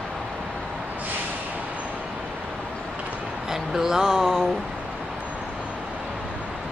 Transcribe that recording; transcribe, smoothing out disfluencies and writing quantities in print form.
And below.